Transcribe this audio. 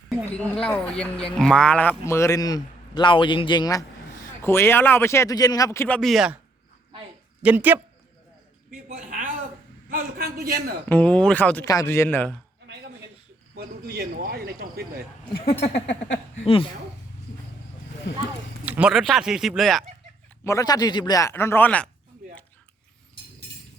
กินเหล้าเย็น มาแล้วครับ มือรินเหล้าเย็งๆนะครูเอเอาเหล้าไปแช่ตู้เย็นครับ คิดว่าเบียร์เย็นเจี๊ยบ พี่เปิดหาเราอยู่ข้างตู้เย็นเหรอ โอ้โหเข้าข้างตู้เย็นเหรอ ข้างไหนก็ไม่เห็นเปิดดูตู้เย็นว้าอยู่ในช่องฟิตเลย หมดรสชาติ40เลยอ่ะ หมดรสชาติ40เลยอ่ะ ร้อนๆอ่ะ